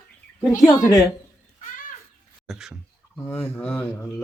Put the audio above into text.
কি আছে রে? Action. হায় হায় আল্লাহ।